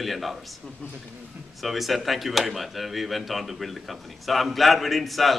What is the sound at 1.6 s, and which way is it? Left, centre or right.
Speech, centre.